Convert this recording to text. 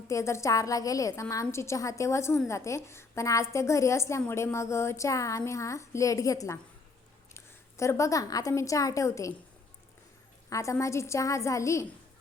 ते जर 4ला गेले तर मग आमची चहा तेव्हाच होऊन जाते. पण आज ते घरी असल्यामुळे मग चहा आम्ही हा लेट घेतला. तर बघा, आता मी चहा ठेवते. आता माझी चहा झाली.